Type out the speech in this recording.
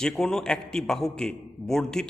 যে কোনো একটি বাহুকে বর্ধিত।